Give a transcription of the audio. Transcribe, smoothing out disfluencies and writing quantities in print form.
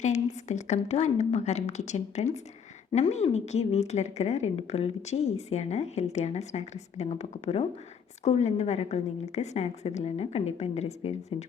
Friends, welcome to Annam Aharam kitchen. Friends, நம்ம இன்றைக்கி வீட்டில் இருக்கிற ரெண்டு பொருள் வச்சு ஈஸியான ஹெல்த்தியான ஸ்நாக் ரெசிபி தாங்க பார்க்க போகிறோம். ஸ்கூல்லேருந்து வர குழந்தைங்களுக்கு ஸ்நாக்ஸ் இதுலன்னா கண்டிப்பாக இந்த ரெசிபியை செஞ்சு